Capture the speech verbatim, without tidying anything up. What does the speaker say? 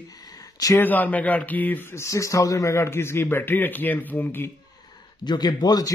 छः हज़ार मेगाहर्ट्ज़ की, six thousand megahertz की इसकी बैटरी रखी है इन फोन की, जो कि बहुत अच्छी।